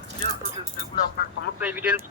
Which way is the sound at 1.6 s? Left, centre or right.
Centre.